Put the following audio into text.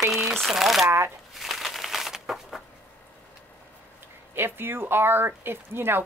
Base and all that. If you are, if you know,